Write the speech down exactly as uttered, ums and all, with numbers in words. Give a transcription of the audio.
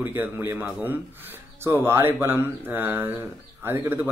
குடிக்கிறது மூலியமாகவும், ஸோ வாழைப்பழம், அதுக்கடுத்து.